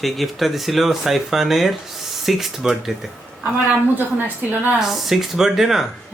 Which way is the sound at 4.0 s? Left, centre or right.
Right.